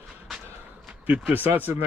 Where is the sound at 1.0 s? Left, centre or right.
Right.